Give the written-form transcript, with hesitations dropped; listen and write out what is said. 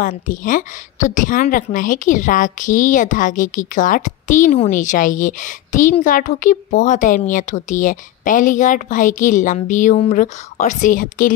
बांधती हैं तो ध्यान रखना है कि राखी या धागे की गांठ 3 होनी चाहिए। 3 गांठों की बहुत अहमियत होती है। पहली गांठ भाई की लंबी उम्र और सेहत के।